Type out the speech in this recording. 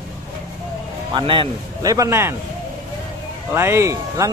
Panen. Lai panen. Lai, lang.